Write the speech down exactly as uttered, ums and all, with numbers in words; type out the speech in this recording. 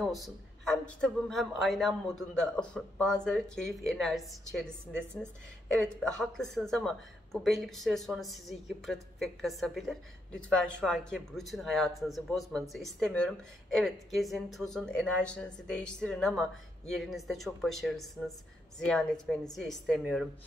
Olsun. Hem kitabım hem aynam modunda bazıları keyif enerjisi içerisindesiniz. Evet, haklısınız ama bu belli bir süre sonra sizi yıpratıp ve kasabilir. Lütfen şu anki rutin hayatınızı bozmanızı istemiyorum. Evet, gezin, tozun, enerjinizi değiştirin ama yerinizde çok başarılısınız. Ziyan etmenizi istemiyorum.